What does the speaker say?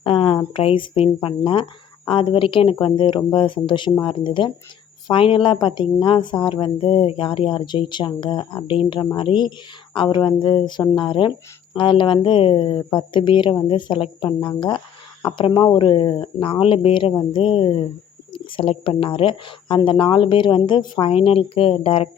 Prize win பண்ணேன். அது வரைக்கும் எனக்கு வந்து ரொம்ப சந்தோஷமாக இருந்தது. ஃபைனலாக பார்த்திங்கன்னா சார் வந்து யார் யார் ஜெயித்தாங்க அப்படின்ற மாதிரி அவர் வந்து சொன்னார். அதில் வந்து 10 பேரை வந்து செலக்ட் பண்ணாங்க. அப்புறமா ஒரு 4 பேரை வந்து செலக்ட் பண்ணார். அந்த 4 பேர் வந்து ஃபைனலுக்கு.